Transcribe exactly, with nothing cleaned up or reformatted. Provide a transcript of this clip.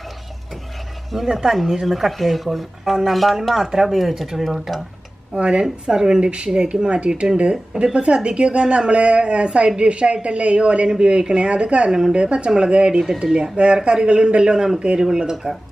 ഇത് തന്നെ ഇരുന്ന് കട്ടിയായിക്കോളും. ഒന്നാം പാൽ മാത്രമേ ഉപയോഗിച്ചിട്ടുള്ളൂ കേട്ടോ. ഓലൻ സർവിങ് ഡിഷിലേക്ക് മാറ്റിയിട്ടുണ്ട്. ഇതിപ്പോൾ സദ്യക്കൊക്കെ നമ്മൾ സൈഡ് ഡിഷായിട്ടല്ലേ ഈ ഓലൻ ഉപയോഗിക്കണേ, അത് കാരണം കൊണ്ട് പച്ചമുളക് ആഡ് ചെയ്തിട്ടില്ല. വേറെ കറികളുണ്ടല്ലോ നമുക്ക് എരിവുള്ളതൊക്കെ.